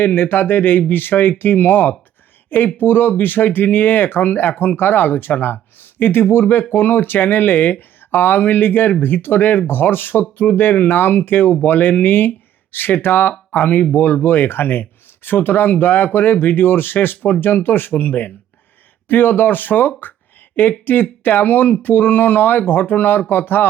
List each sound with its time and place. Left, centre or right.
0.0 s speech: left
13.6 s speech: left
13.9 s speech: left